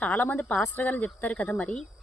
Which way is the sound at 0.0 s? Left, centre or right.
Left.